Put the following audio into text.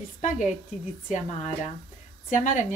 Gli spaghetti di Zia Mara. Zia Mara mi